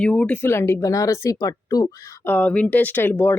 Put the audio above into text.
Beautiful అండి. బనారసి పట్టు vintage style border.